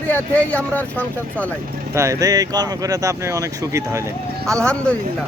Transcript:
এতেই আমরা সংসার চালাই। তাই তো এই কর্ম করে তো আপনি অনেক সুখী তাহলে। আলহামদুলিল্লাহ।